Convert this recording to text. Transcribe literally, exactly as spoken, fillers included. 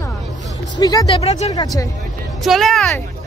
Speaker দেবরাজের কাছে চলে আয়।